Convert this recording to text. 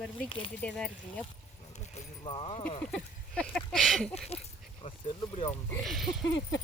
மறுபடியும் கேட்டுகிட்டே தான் இருக்கீங்க. நல்ல பையன்தான். ஆனால் செல்லுபடி ஆகும்.